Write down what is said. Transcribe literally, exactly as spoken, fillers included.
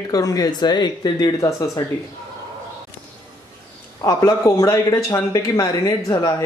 करून घ्यायचं आहे एक ते दीड तासासाठी. आपला कोंबडा इकडे छानपैकी मॅरिनेट झाला आहे.